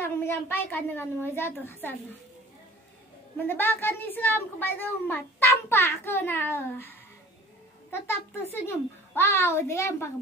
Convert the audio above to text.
Yang menyampaikan dengan mau'izatul hasanah, menebarkan Islam kepada umat tanpa kena, tetap tersenyum walau dilempar.